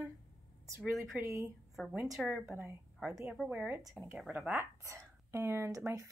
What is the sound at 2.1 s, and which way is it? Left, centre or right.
Speech, centre.